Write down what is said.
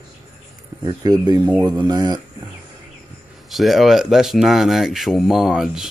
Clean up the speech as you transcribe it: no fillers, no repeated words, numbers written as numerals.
There could be more than that. See, that's 9 actual mods.